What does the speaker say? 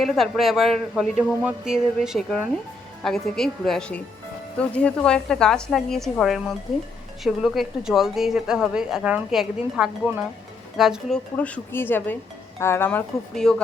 গেলে তারপরে আবার হলিডে হোমওয়ার্ক দিয়ে দেবে, সেই কারণে আগে থেকেই ঘুরে আসি। তো যেহেতু কয়েকটা গাছ লাগিয়েছি ঘরের মধ্যে, সেগুলোকে একটু জল দিয়ে যেতে হবে, কারণ কি একদিন থাকবো না, গাছগুলো পুরো শুকিয়ে যাবে। আর আমার খুব প্রিয়।